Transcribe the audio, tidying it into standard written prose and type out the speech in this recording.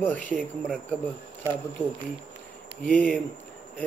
बख्श एक मुरक्कब साबित होगी। ये।